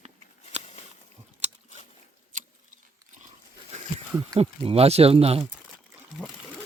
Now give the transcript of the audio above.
맛이 없나?